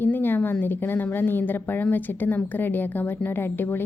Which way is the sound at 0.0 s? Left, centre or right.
Left.